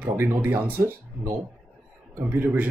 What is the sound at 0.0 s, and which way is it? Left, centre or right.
Speech, right.